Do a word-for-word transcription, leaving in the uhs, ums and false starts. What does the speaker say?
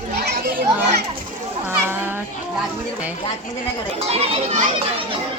सात, आठ.